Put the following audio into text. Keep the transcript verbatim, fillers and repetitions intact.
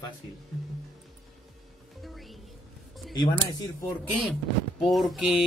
Fácil. Y van a decir, ¿por qué? Porque...